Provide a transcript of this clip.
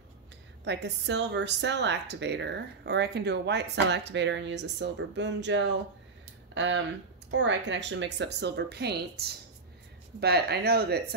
Like a silver cell activator, or I can do a white cell activator and use a silver boom gel, or I can actually mix up silver paint. But I know that